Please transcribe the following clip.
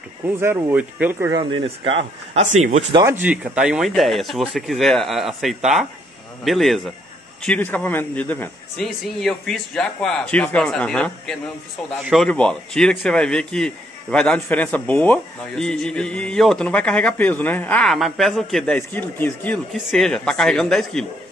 Com 0,8, pelo que eu já andei nesse carro, assim, vou te dar uma dica, tá aí uma ideia. Se você quiser aceitar, beleza. Tira o escapamento no dia do evento. Sim, e eu fiz já com a braçadeira, porque não fiz soldado. Show de bola. Tira que você vai ver que vai dar uma diferença boa. Não, e outra, não vai carregar peso, né? Ah, mas pesa o quê? 10 quilos, 15 quilos? Que seja, tá carregando 10 quilos.